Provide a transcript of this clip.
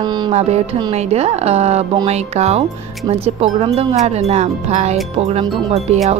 माबायाव थांनायदो बङाइगाव मोनसे प्रग्राम दङ आरोना। ओमफ्राय प्रग्राम दंबा बेयाव।